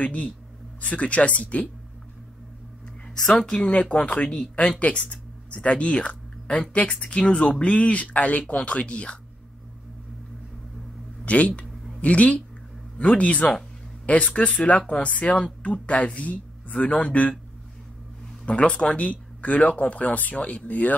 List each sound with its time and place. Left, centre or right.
0.0 s speech: left
3.3 s speech: centre
11.2 s speech: left
18.4 s speech: left